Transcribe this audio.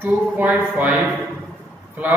2.5 class.